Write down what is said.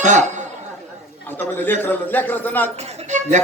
हा. आता म्हणजे लेकराचं नाद.